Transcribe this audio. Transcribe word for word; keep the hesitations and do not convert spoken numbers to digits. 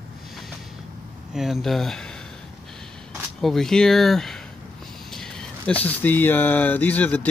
And uh, over here, this is the uh, these are the